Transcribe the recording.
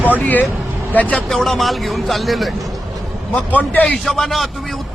Body आहे, त्याच्यात तेवढा माल घेऊन चाललेलो आहे. मग कोणत्या हिशोबानं तुम्ही?